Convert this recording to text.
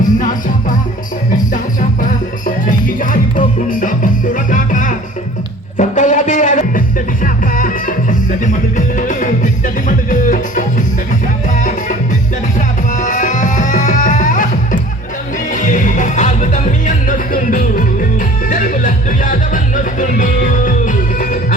చిన్న చేప పెద్ద చేప చెయ్యి జారిపోకుండా పట్టుర కాక. పెద్దది చేప చిన్నది మడుగు, పెద్దది మడుగు, చిన్నది చేప పెద్దది చేప. ఆగు తమ్మి అన్నొస్తుండు, తెలుగు లడ్డు యాదవన్నొస్తుండు.